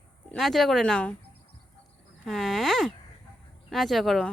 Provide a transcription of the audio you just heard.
নাড়াচাড়া করে নাও। হ্যাঁ, নাড়াচাড়া করো।